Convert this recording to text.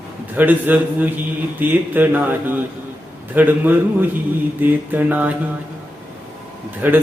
धड जगूही देत नाही, धड मरूही देत नाही, धड.